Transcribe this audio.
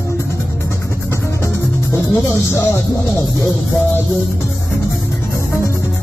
Ògùn náà ṣáàdúrà bí ó fara yé.